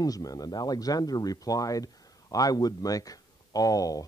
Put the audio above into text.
And Alexander replied, I would make all